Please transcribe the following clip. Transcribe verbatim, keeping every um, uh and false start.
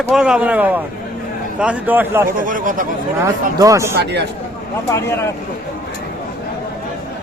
কোয়া যাবে না বাবা, কাছে দশ লাখ। দশ। পাড়িয়ে।